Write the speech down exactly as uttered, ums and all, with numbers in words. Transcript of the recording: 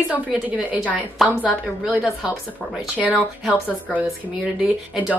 Please don't forget to give it a giant thumbs up. It really does help support my channel. It helps us grow this community. And don't